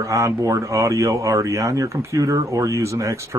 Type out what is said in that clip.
Onboard audio already on your computer or use an external.